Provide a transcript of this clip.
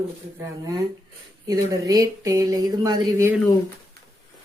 கொடுத்துருக்குறாங்க. இதோட ரேட்டு இல்லை இது மாதிரி வேணும்.